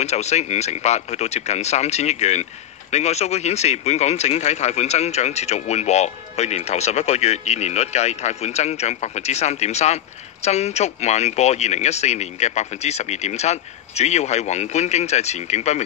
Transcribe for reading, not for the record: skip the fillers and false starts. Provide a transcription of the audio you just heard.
就升58%，去到接近3000億元。另外，數據顯示，本港整體貸款增長持續緩和。去年頭11個月以年率計，貸款增長3.3%，增速慢過2014年嘅12.7%，主要係宏觀經濟前景不明。